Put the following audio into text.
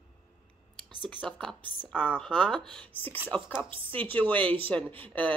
Six of Cups, Six of Cups situation.